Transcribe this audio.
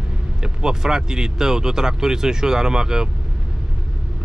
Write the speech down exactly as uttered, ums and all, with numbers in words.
Te pupă fratele tău, tot tractorii sunt și eu, dar numai că.